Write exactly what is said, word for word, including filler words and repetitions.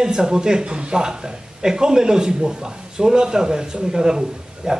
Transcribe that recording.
Senza poter combattere. E come lo si può fare? Solo attraverso le catapulte. E a